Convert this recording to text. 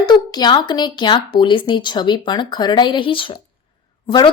પરંતુ ક્યાંક ને ક્યાંક પોલીસની છબી પણ ખરડાઈ રહી છે.